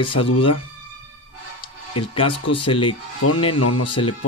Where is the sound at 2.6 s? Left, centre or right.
Centre.